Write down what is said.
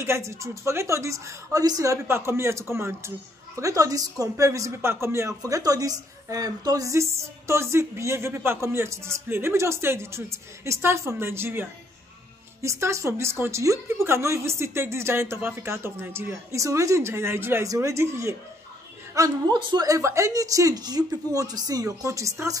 You guys the truth. Forget all this thing that people are coming here to come and do. Forget all this comparison people are coming here. Forget all this toxic behavior people are coming here to display. Let me just tell you the truth. It starts from Nigeria. It starts from this country. You people cannot even still take this giant of Africa out of Nigeria. It's already in Nigeria. It's already here. And whatsoever, any change you people want to see in your country starts.